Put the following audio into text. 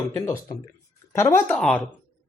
కింద వస్తుంది. తర్వాత 6.